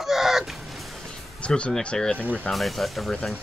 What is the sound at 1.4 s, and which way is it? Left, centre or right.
Speech, centre.